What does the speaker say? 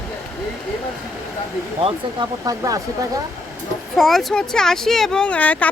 ফলসের কাপড় থাকবে 80 টাকা। ফলস হচ্ছে 80 এবং।